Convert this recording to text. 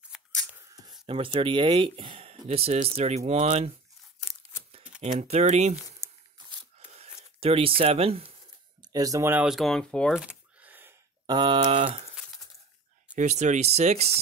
Number 38. This is 31 and 30. 37 is the one I was going for. Here's 36.